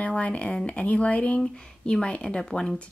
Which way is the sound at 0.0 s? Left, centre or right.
Left.